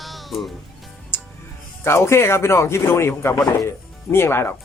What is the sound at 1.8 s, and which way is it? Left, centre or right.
Speech, left.